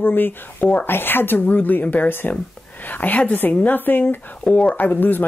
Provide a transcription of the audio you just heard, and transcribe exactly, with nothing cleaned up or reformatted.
Me, or I had to rudely embarrass him. I had to say nothing, or I would lose my